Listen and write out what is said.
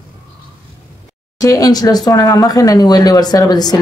6 انچ لستوڼی ما مخې نه نیولې، ورسره به د.